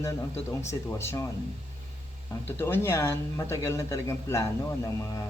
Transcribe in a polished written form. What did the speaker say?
Ang totoong sitwasyon. Ang totoo niyan, matagal na talagang plano ng mga